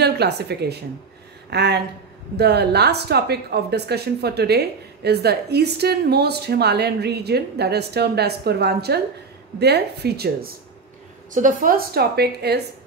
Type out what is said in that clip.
Classification. And the last topic of discussion for today is the easternmost Himalayan region, that is termed as Purvanchal, their features. So the first topic is